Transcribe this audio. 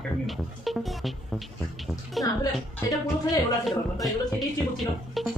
না আসলে এটা পুরো খেলে এগুলো খেতে পারবো, তো এগুলো খেতেই ইচ্ছে করছিল।